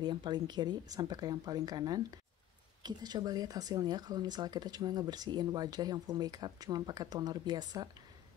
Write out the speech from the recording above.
Yang paling kiri sampai ke yang paling kanan. Kita coba lihat hasilnya kalau misalnya kita cuma ngebersihin wajah yang full makeup, cuma pakai toner biasa.